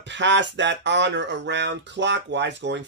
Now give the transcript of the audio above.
Pass that honor around clockwise, going